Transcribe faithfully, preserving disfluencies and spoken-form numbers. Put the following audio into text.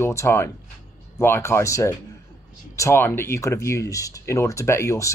Your time. Like I said, time that you could have used in order to better yourself.